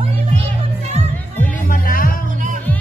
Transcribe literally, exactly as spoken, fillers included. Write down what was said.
Lima lang.